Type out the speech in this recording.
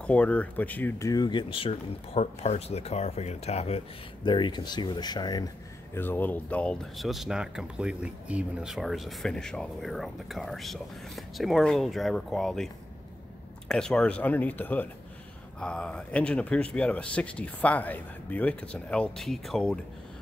Quarter, but you do get in certain parts of the car. If I get on top of it, there you can see where the shine is a little dulled, so it's not completely even as far as the finish all the way around the car. So say more a little driver quality. As far as underneath the hood, engine appears to be out of a 65 Buick. It's an LT code.